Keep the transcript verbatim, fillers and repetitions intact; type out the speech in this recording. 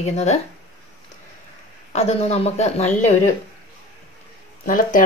അതൊന്ന് നമുക്ക് നല്ലൊരു നല്ല.